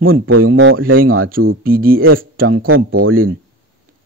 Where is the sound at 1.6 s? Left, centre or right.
Right.